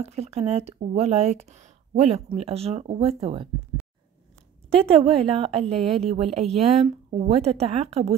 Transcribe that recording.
في القناة ولايك، ولكم الأجر والثواب. تتوالى الليالي والأيام وتتعاقب.